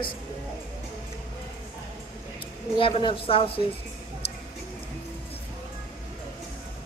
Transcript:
We have enough sauces.